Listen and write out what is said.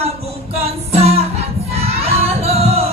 Bon konsa. Lalo.